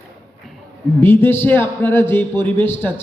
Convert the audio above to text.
বিদেশে আপনারা যেই পরিবেশটা।